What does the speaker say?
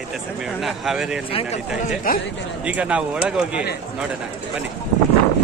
ಸಾಹಿತ್ಯ ಸಮ್ಮೇಳನ ಹಾವೇರಿಯಲ್ಲಿ ನಡೀತಾ ಇದೆ. ಈಗ ನಾವು ಒಳಗೋಗಿ ನೋಡೋಣ ಬನ್ನಿ.